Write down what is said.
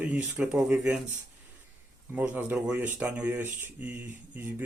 Niż sklepowy, więc można zdrowo jeść, tanio jeść i